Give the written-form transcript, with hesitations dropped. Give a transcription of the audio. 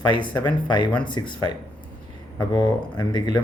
575165. അപ്പോൾ എന്തെങ്കിലും.